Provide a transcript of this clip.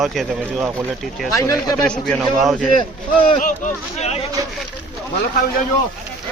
છે. તમે જો આ ક્વોલિટી, 1331 રૂપિયાનો ભાવ છે. લખાવી લેજો.